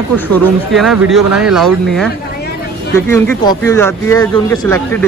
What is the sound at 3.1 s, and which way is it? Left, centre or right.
Speech, centre.